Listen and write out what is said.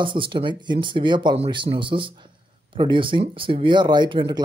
Systemic in severe pulmonary stenosis, producing severe right ventricular.